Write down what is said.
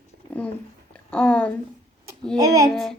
10, 20. Evet.